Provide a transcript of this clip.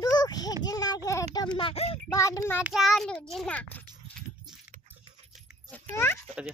रुख है जना के तो मैं बाद में चालू जना।